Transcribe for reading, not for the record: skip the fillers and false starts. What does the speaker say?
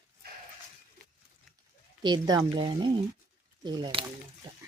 తీద్దాంలే అని తీయలేదన్నమాట.